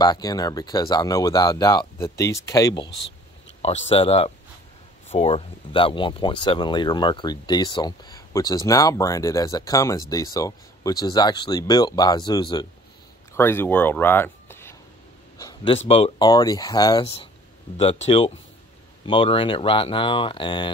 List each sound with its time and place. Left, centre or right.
0.0 s speech: centre
15.3 s a sound: centre
15.9 s speech: centre